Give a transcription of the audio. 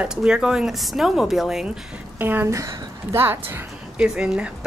But we are going snowmobiling, and that is in